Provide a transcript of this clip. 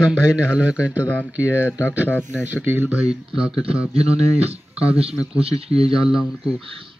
भाई ने हलवे का इंतज़ाम किया है, डॉक्टर साहब ने, शकील भाई, ज़ाकिर साहब, जिन्होंने इस काविश में कोशिश की है, या अल्लाह उनको।